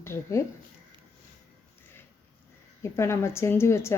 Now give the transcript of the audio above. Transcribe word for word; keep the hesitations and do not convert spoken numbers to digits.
இருக்கு. இப்போ நம்ம செஞ்சு வச்ச.